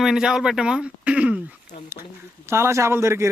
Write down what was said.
ఎన్ని చేపలు పెట్టాము, చాలా చేపలు దొరికి.